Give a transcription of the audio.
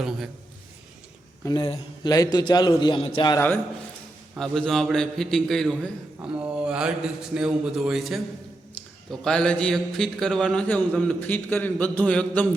છે અને લાઇટો ચાલુ રહી, આમાં ચાર આવે. આ બધું આપણે ફિટિંગ કર્યું છે. આમાં હાર્ડ ડિસ્ક ને એવું બધું હોય છે. તો કાલે હજી એક ફિટ કરવાનો છે. હું તમને ફિટ કરીને બધું એકદમ.